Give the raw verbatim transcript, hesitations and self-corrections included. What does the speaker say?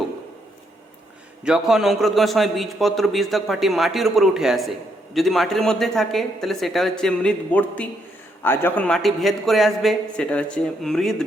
যখন অঙ্কুরোদ্গমের সময় বীজপত্র বীজত্বক ফাটিয়ে মাটির উপরে উঠে আসে, যদি মাটির মধ্যে থাকে তাহলে সেটা হচ্ছে মৃদবর্তী, আর যখন মাটি ভেদ করে আসবে সেটা হচ্ছে মৃদ।